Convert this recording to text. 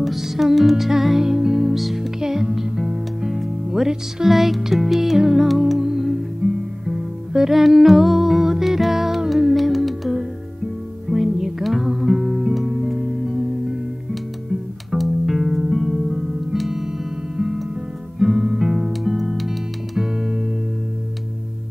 Sometimes forget what it's like to be alone, but I know that I'll remember when you're gone.